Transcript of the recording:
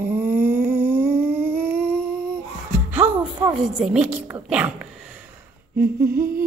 How far did they make you go down?